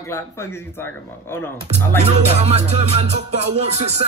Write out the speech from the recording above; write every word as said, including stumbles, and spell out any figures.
What the fuck is you talking about? Hold on. I like this You know what? I part. Hold on. might turn man off, but I won't switch sides.